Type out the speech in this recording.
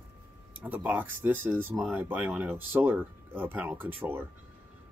The box, this is my Bioenno solar panel controller.